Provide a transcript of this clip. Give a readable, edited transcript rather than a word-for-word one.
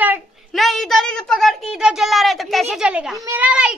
नहीं, इधर ही से पकड़ के इधर जला रहा है तो कैसे जलेगा? मेरा।